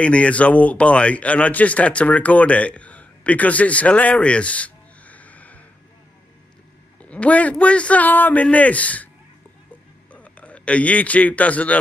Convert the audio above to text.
As I walk by, and I just had to record it because it's hilarious. Where's the harm in this? YouTube doesn't